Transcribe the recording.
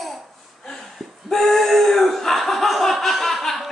Boo!